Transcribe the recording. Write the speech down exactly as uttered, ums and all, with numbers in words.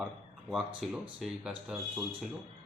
Work ছিল, সেই কাজটা চলছিল।